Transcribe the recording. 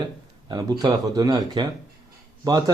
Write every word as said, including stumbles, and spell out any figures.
Yani bu tarafa dönerken.